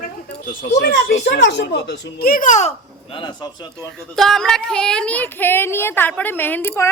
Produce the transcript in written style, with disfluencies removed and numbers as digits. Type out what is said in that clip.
তুমি না ভীষণ অসভ্য। কি গো? না না, সবসময় তোমার কথা। তো আমরা খেয়ে নিয়ে তারপরে মেহেন্দি পরা।